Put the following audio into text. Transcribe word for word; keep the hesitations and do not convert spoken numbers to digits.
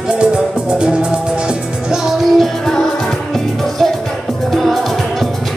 Levantará, caminará y no se cansará.